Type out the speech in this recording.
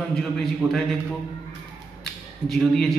0 পেয়েছি, কোথায় দেখবো? 0 দিয়ে।